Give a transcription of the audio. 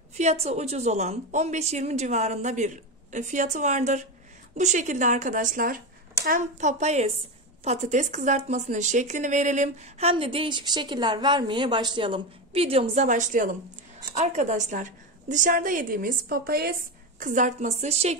Fiyatı ucuz olan 15-20 civarında bir fiyatı vardır. Bu şekilde arkadaşlar hem Popeyes patates kızartmasının şeklini verelim hem de değişik şekiller vermeye başlayalım. Videomuza başlayalım. Arkadaşlar, dışarıda yediğimiz Popeyes kızartması şekli.